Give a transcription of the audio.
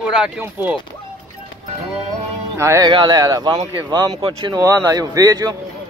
Segurar aqui um pouco. Aí, galera, vamos que vamos, continuando aí o vídeo.